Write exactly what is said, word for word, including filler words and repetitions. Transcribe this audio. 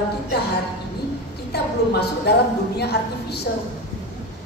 Kita hari ini, kita belum masuk dalam dunia artificial.